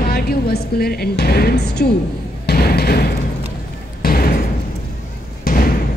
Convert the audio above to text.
Cardiovascular endurance too.